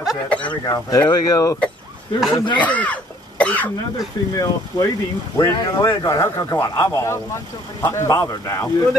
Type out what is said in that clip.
That's it. There we go. There we go. There's another female waiting. Waiting on the way going, come on. I'm all hot and bothered now. Yeah.